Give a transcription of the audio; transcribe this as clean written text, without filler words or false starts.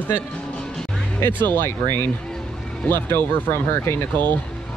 It's a light rain left over from Hurricane Nicole.